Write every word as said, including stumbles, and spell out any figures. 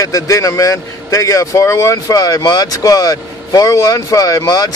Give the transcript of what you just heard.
At the dinner, man. Take your four one five Mod Squad. four one five Mod.